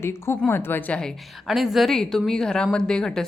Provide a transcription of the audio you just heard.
खूप महत्त्वाचे आहे. आणि जरी तुम्ही घरामध्ये घटस्फोट